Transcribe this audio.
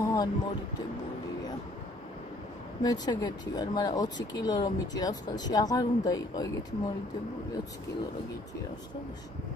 ძალიან მორიდებულია. მეც ეგეთი ვარ, მაგრამ 20 კილო რომ მიჭირავს ხელში, აღარ უნდა იყო ეგეთი მორიდებული 20 კილო რო გიჭირავს ხელში.